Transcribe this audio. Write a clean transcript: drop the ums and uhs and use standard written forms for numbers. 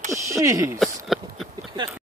Jeez.